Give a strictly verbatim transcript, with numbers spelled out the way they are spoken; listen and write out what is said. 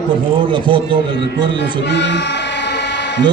Por favor, la foto del recuerdo, no se olviden.